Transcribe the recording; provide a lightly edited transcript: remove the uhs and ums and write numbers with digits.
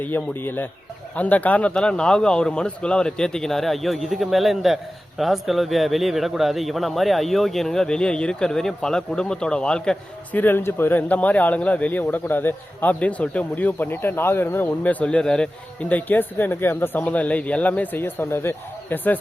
செய்ய முடியல. அந்த காரணத்தால் நாகு அவர் மனசுக்குள்ள அவரை தேத்திக்கினாரு. ஐயோ, இதுக்கு மேலே இந்த ராஸ்கலை வெளியே விடக்கூடாது, இவனை மாதிரி அயோக்கியனுங்க வெளியே இருக்கிற வரையும் பல குடும்பத்தோட வாழ்க்கை சீரழிஞ்சு போயிடும், இந்த மாதிரி ஆளுங்களை வெளியே விடக்கூடாது அப்படின்னு சொல்லிட்டு முடிவு பண்ணிட்டு நாகு இருந்து உண்மையை சொல்லிடுறாரு. இந்த கேஸுக்கு எனக்கு எந்த சம்மந்தம் இல்லை, இது எல்லாமே செய்ய சொன்னது எஸ்.